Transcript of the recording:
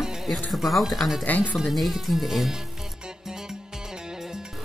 Werd gebouwd aan het eind van de 19e eeuw.